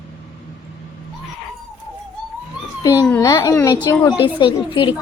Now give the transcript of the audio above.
പിന്നെ ഉമ്മച്ചിയും കൂട്ടി സെൽഫി.